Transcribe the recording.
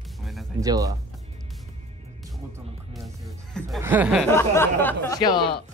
ごめんなさい。ジョーはチョコとの組み合わせがちょっとしかも。